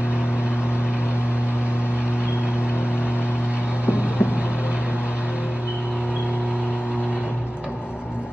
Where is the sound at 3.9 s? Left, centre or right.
Right.